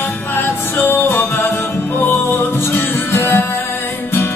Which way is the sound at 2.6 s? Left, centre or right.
Left.